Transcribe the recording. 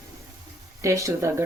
టేస్ట్కి తగ్గట్టు.